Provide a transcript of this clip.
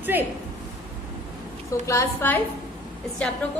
Trip. So class 5 इस chapter को।